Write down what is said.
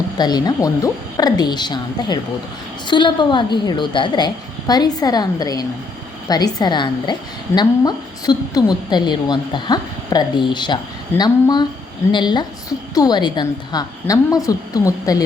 ಸುತ್ತಮುತ್ತಲಿನ ಒಂದು ಪ್ರದೇಶ ಅಂತ ಹೇಳ್ಬೋದು. ಸುಲಭವಾಗಿ ಹೇಳೋದಾದರೆ ಪರಿಸರ ಅಂದರೆ ಏನು? ಪರಿಸರ ಅಂದರೆ ನಮ್ಮ ಸುತ್ತಮುತ್ತಲಿರುವಂತಹ ಪ್ರದೇಶ, ನಮ್ಮನ್ನೆಲ್ಲ ಸುತ್ತುವರಿದಂತಹ, ನಮ್ಮ ಸುತ್ತಮುತ್ತಲಿ.